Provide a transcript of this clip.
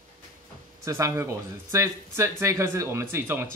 这三颗果实，这一颗是我们自己种的。